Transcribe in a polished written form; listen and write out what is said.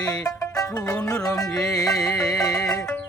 কোন রঙে।